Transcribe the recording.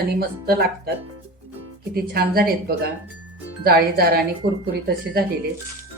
आणि मस्त लागतात. किती छान झालेत बघा, जाळीदार आणि कुरकुरीत असे झालेले.